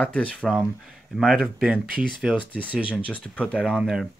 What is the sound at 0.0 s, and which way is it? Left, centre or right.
Speech, centre.